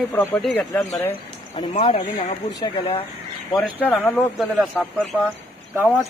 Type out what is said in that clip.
Property घेतल्यात मरे आनी माड हाडून हांगा बुरशे केल्या. फॉरेस्टर हांगा लोक दवरलेले साफ करपाक गांवांत.